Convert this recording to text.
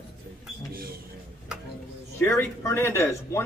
Jerry Hernandez, 1.